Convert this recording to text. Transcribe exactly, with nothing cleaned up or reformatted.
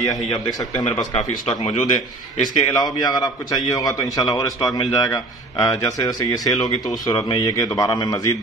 है। ये आप देख सकते हैं मेरे पास काफ़ी स्टॉक मौजूद है। इसके अलावा भी अगर आपको चाहिए होगा तो इंशाल्लाह और स्टॉक मिल जाएगा। जैसे जैसे ये सेल होगी तो उस सूरत में ये कि दोबारा मैं मजीद।